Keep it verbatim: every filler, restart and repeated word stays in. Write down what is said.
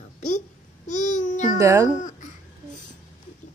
Dog.